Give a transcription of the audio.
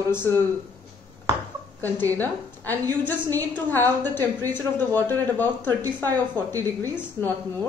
Borosil container, and you just need to have the temperature of the water at about 35 or 40 degrees, not more.